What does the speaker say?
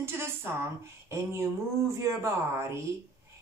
To the song and you move your body.